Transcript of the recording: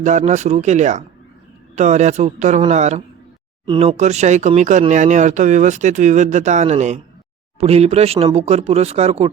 सुधारणा सुरू केल्या? तर याचं उत्तर होणार नोकरशाही कमी करणे आणि अर्थव्यवस्थेत विविधता आणणे. पुढील प्रश्न, बुकर पुरस्कार.